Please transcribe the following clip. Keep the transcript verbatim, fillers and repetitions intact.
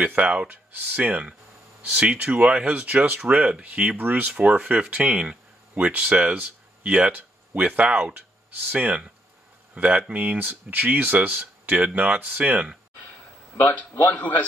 Without sin. C two I has just read Hebrews four fifteen, which says, yet without sin. That means Jesus did not sin. But one who has